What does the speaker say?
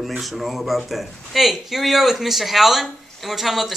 Information all about that. Hey, here we are with Mr. Hallen, and we're talking about the